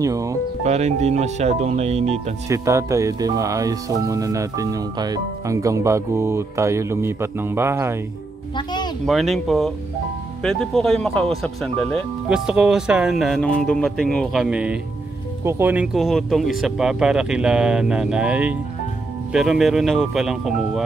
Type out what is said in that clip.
Nyo, para hindi masyadong nainitan si tatay, edi maayos ho muna natin yung kahit hanggang bago tayo lumipat ng bahay. Bakit? Morning po. Pwede po kayo makausap sandali? Gusto ko sana nung dumating ho kami, kukunin ko ho tong isa pa para kila nanay. Pero meron na ho palang kumuha.